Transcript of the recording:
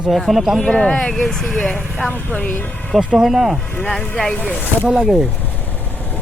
এখনো কাম করো? হয়ে গেছি গে, কাম করি। কষ্ট হয় না? না, যাই যে। কত লাগে?